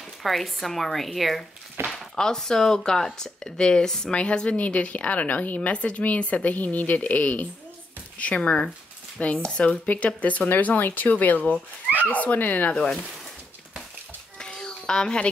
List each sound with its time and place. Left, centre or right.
0.2 s speech: centre
1.9 s speech: centre; by 7.4 s left
8.4 s speech: centre
11.5 s speech: right
12.1 s speech: left
14.4 s a sound: centre